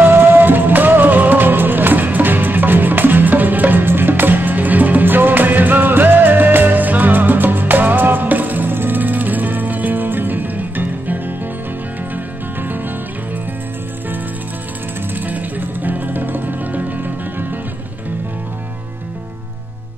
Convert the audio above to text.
Oh, yeah. Show me the lesson of